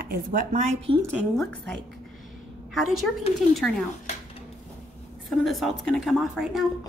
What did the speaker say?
Is what my painting looks like. How did your painting turn out? Some of the salt's gonna come off right now.